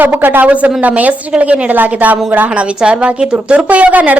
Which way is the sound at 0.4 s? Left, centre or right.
Right.